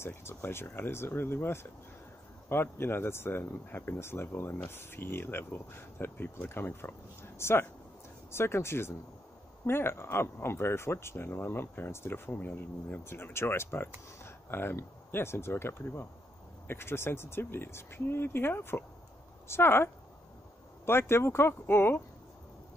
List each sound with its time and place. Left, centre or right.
0.0 s speech: left